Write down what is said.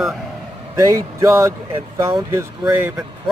They dug and found his grave and